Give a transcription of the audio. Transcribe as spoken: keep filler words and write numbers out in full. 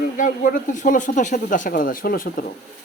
গরুটা তো ষোলো সতেরো দুধ আশা করা যায়, ষোলো সতেরো।